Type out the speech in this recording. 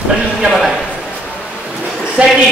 प्रश्न संख्या बताएं। सेकंड।